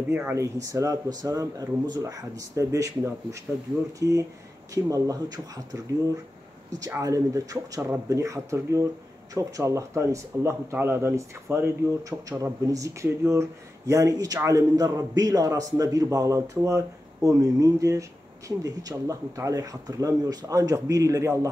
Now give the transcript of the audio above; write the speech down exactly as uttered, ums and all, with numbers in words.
Aleyhisselatü Vesselam Er-Rumuzul Ahadis'te beş bin altmışta diyor ki kim Allah'ı çok hatırlıyor, iç aleminde çokça Rabbini hatırlıyor, çokça Allah'tan, Allahu Teala'dan istiğfar ediyor, çokça Rabbini zikrediyor. Yani iç aleminde Rabbi ile arasında bir bağlantı var. O mümindir. Kim de hiç Allahu Teala'yı hatırlamıyorsa, ancak birileri Allah